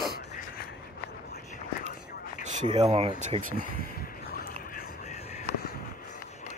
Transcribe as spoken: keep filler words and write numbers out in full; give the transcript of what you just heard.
See how long it takes them.